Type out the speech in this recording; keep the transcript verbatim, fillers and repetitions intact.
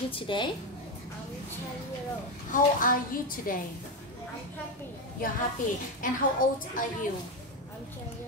You today? I'm ten years old. How are you today? I'm happy. You're happy. And how old are you? I'm ten.